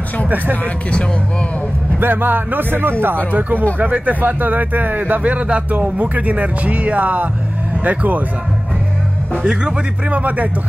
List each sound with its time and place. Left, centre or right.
2.0 s speech: right
3.3 s speech: right
9.4 s speech: centre
10.1 s speech: right